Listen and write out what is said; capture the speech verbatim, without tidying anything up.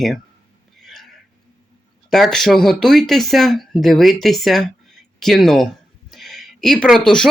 Так що готуйтеся дивитися кіно. І про тушонку.